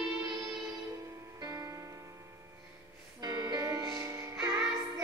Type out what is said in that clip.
Foolish as.